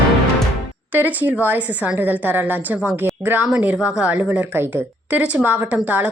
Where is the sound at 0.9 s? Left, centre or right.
Right.